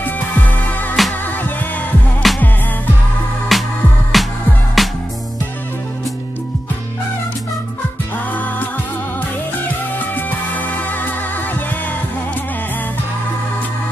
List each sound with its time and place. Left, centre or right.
0.0 s music: left
2.2 s music: centre
3.5 s music: centre
8.3 s music: left
9.9 s music: left